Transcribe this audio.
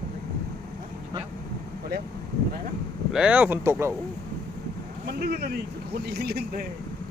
พอแล้ว อะไรนะ แล้วฝนตกแล้ว มันลื่นอะดิคนอีลื่นเลย